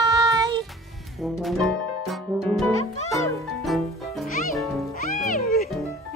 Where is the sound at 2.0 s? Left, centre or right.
Centre.